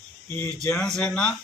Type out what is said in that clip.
ఈ జనసేన.